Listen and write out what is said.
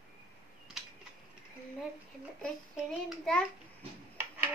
السرير ده.